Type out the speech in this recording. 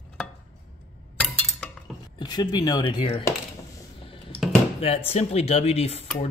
It should be noted here that simply WD-40